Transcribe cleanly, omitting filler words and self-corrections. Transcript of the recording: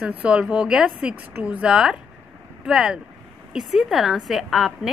Solve हो गया, 6 2 are 12। इसी तरह से आपने।